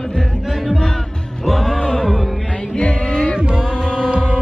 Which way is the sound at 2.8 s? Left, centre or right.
Left.